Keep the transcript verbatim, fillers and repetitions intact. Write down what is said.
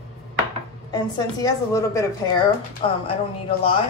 And since he has a little bit of hair, um, I don't need a lot.